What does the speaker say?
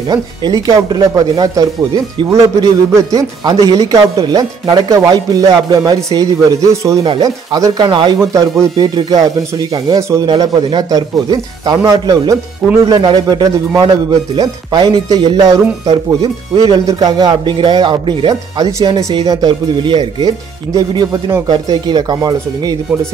ஹெலிகாப்டர்ல பார்த்தீங்கன்னா தற்போது இவ்வளவு பெரிய விபத்து அந்த ஹெலிகாப்டர்ல நடக்க வாய்ப்பில்லை அப்படின்ற மாதிரி செய்தி வருது. ஸோ அதனால அதற்கான ஆய்வும் தற்போது போயிட்டு இருக்கு அப்படின்னு சொல்லியிருக்காங்க. ஸோ அதனால பார்த்தீங்கன்னா தற்போது தமிழ்நாட்டில் உள்ள குன்னூர்ல நடைபெற்ற அந்த விமான விபத்துல பயணித்த எல்லாரும் தற்போது உயிரிழந்திருக்காங்க அப்படிங்கிற அதிர்ச்சியான செய்தி தான் தற்போது வெளியா இருக்கு. இந்த வீடியோ பத்தின உங்க கருத்தை கீழே கமால சொல்லுங்க. இது போன்ற.